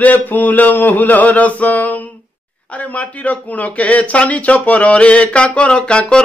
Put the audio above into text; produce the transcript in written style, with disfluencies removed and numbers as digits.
ରେ ଫୁଲ ମହୁଲ ରସ। ଆରେ ମାଟିର କୁଣକେ ଛାନି ଛପରରେ କାକର କାକର।